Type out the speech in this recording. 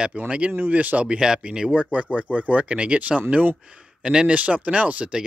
Happy. When I get a new this, I'll be happy. And they work, work, work, work, work, and they get something new. And then there's something else that they